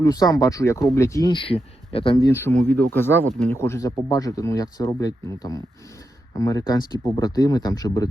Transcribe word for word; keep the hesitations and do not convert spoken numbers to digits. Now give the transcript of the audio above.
Сам, бачу, як роблять інші. Я там в іншому відео казав, от мені хочеться побачити, ну, як це роблять, ну, там, американські побратими там чи британці.